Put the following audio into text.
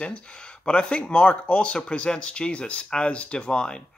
But I think Mark also presents Jesus as divine.